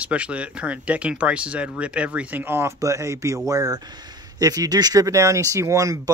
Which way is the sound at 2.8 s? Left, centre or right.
Right.